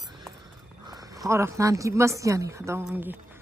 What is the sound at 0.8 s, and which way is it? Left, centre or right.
A woman's voice, centre.